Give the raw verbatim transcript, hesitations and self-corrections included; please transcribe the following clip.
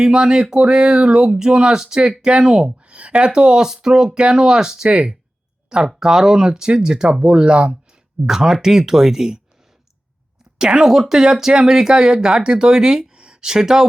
বিমানে করে লোকজন আসছে কেন? এত অস্ত্র কেন আসছে? তার কারণ হচ্ছে যেটা বললাম, ঘাঁটি তৈরি। কেন করতে যাচ্ছে আমেরিকা ঘাঁটি তৈরি সেটাও।